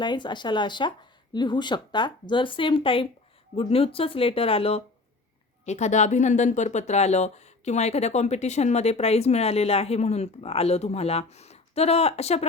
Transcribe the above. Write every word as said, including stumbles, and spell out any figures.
Lines अशाला अशा लिहू शकता. जर same type good न्यूजचंच letter आलं, एखादं अभिनंदनपर पत्र आलं किंवा एखाद्या कॉम्पिटिशनमध्ये प्राईज मिळालेलं आहे म्हणून आलं तुम्हाला, तर अशा.